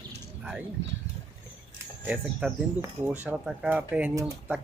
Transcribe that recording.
Aí, essa que tá dentro do cocho, ela tá com a perninha, tá.